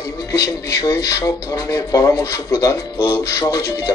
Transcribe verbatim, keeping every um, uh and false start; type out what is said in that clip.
Immigration বিষয়ে সব ধরনের পরামর্শ প্রদান ও সহযোগিতা।